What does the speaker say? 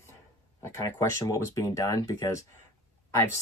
I kind of questioned what was being done because I've